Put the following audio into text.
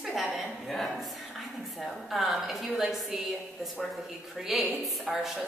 For that, man. Yeah. Thanks. I think so. If you would like to see this work that he creates, our show